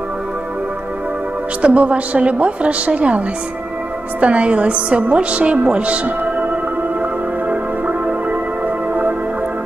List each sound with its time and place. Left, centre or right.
1.6 s a woman's voice: right
4.2 s music: right